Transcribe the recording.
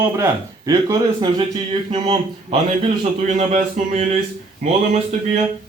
Добре і корисне в житті їхньому, а найбільше Твою небесну милість. Молимось Тобі.